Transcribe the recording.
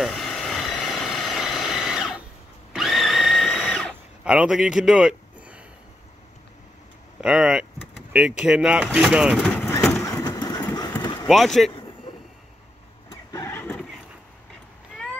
I don't think you can do it. All right. It cannot be done. Watch it.